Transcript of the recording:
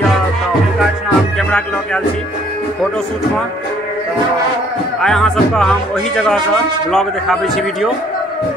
तऽ हुनका एहिठिना हम कैमराके लऽ के आयल छी फोटो शूटमे। तऽ आइ अहाँ सबके हम ओही जगहसँ ब्लॉग देखाबै छी वीडियो।